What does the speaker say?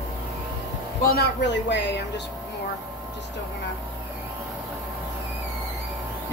Well, not really weigh. I'm just more, just don't want to.